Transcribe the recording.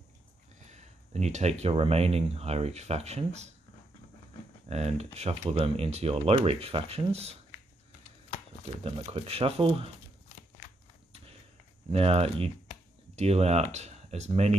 Then you take your remaining high reach factions and shuffle them into your low reach factions. So give them a quick shuffle. Now you deal out as many